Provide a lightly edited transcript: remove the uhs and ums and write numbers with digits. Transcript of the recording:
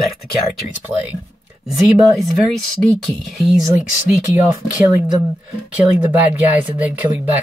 The character he's playing. Zeema is very sneaky. He's like sneaking off, killing them, killing the bad guys, and then coming back.